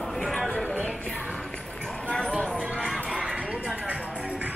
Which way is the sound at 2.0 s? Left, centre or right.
Centre.